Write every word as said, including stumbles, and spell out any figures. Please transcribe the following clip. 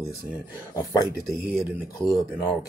And a fight that they had in the club and all.